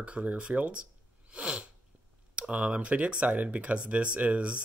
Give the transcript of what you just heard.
Careerfields. I'm pretty excited because this is